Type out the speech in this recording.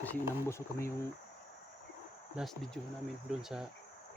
Kasi inambus kami yung last video namin doon sa.